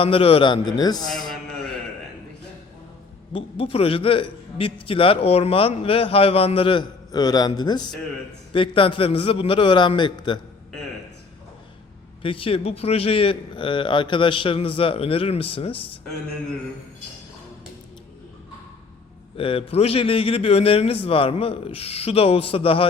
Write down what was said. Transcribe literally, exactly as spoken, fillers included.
Hayvanları öğrendiniz. Hayvanları öğrendik. Bu, bu projede bitkiler, orman ve hayvanları öğrendiniz. Evet. Beklentileriniz de bunları öğrenmekti. Evet. Peki bu projeyi e, arkadaşlarınıza önerir misiniz? Öneririm. E, projeyle ilgili bir öneriniz var mı? Şu da olsa daha